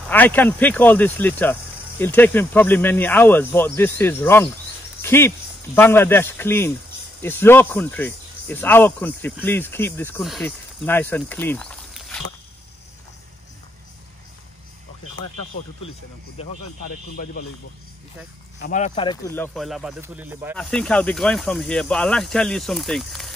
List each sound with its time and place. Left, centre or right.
0.1 s speech: centre
5.0 s a sound: centre
5.8 s speech: centre
16.4 s speech: centre
18.6 s speech: left; by 23.3 s centre